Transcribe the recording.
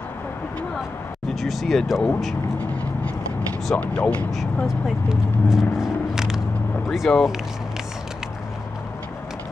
Pick 'em up. Did you see a doge? You saw a doge. Close play. Rodrigo.